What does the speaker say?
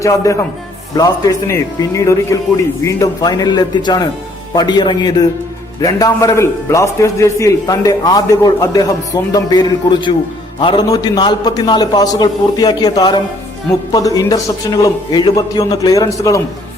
അദ്ദേഹം ബ്ലാസ്റ്റേഴ്സിനെ പിന്നീട് ഒരിക്കൽ കൂടി വീണ്ടും ഫൈനലിൽ എത്തിച്ചാണ് പടിയിറങ്ങിയത്. രണ്ടാം വരവിൽ ബ്ലാസ്റ്റേഴ്സ് ജേഴ്സിയിൽ തന്റെ ആദ്യ ഗോൾ അദ്ദേഹം സ്വന്തം പേരിൽ കുറിച്ചു. 644 പാസുകൾ പൂർത്തിയാക്കിയ താരം 30 ഇന്റർസെപ്ഷനുകളും 71 ക്ലിയറൻസുകളും